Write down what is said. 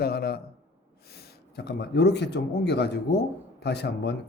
하나 잠깐만 이렇게 좀 옮겨가지고 다시 한번.